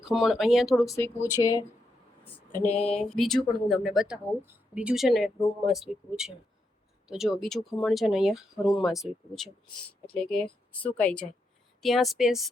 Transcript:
ખમણ અહીંયા થોડુંક સૂકવું છે અને બીજું પણ હું તમને બતાવું. બીજું છે ને રૂમમાં સૂકવું છે. તો જો બીજું ખમણ છે ને અહીંયા રૂમમાં સૂકવું છે, એટલે કે સુકાઈ જાય ત્યાં સ્પેસ.